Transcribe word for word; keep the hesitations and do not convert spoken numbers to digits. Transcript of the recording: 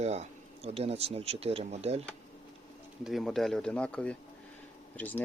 одинадцять нуль чотири модель. Дві моделі одинакові. Різниця.